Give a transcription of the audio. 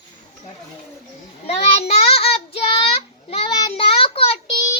99 अब्ज 99 कोटी.